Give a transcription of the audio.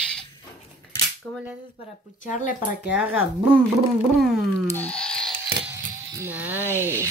¿Cómo le haces para pucharle para que haga brum, brum, brum? Nice.